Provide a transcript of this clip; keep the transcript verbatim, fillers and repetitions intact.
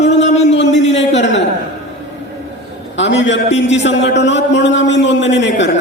म्हणून आम्ही नोंदणी नाही करणार. आम्ही व्यक्तींची संघटना आहोत म्हणून आम्ही नोंदणी नाही करणार.